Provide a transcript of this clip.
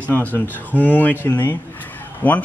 It's nice and tight in there. One.